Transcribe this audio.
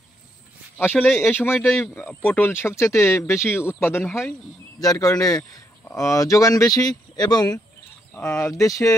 আসলে এই সময়টাই পটল সবচেয়ে বেশি উৎপাদন হয়, যার কারণে যোগান বেশি এবং দেশে।